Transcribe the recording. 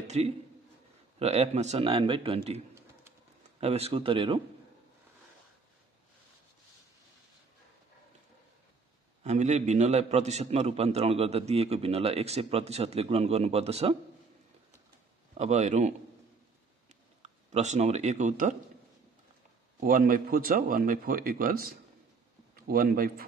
3 र एफमा छ 9/20। अब यसको उत्तर हेरौँ। हामीले भिन्नलाई प्रतिशतमा रूपान्तरण गर्दा दिएको भिन्नलाई 100% गुणन गर्नुपर्दछ। अब हेरौँ प्रश्न नम्बर 1 को उत्तर 1/4 छ। 1/4 इक्वल्स 1/4।